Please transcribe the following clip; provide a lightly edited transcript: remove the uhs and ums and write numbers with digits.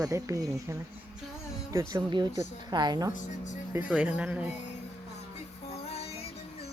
ปิดได้ปีหนึ่งใช่ไหม จุดชมวิวจุดขายเนาะ สวยๆทั้งนั้นเลย